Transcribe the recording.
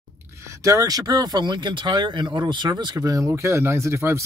Derek Shapiro for Lincoln Tire and Auto Service, conveniently located at 965.